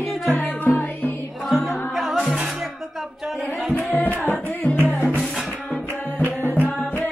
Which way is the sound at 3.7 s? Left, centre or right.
Left.